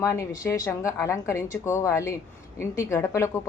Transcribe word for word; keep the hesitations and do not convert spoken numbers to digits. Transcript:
గుమ్మాన్ని విశేషంగా అలంకరించుకోవాలి. ఇంటి గడపలకు.